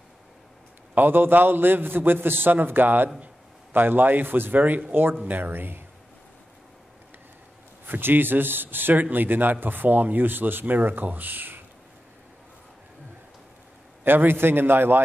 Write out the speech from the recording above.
Although thou lived with the Son of God, thy life was very ordinary. For Jesus certainly did not perform useless miracles. Everything in thy life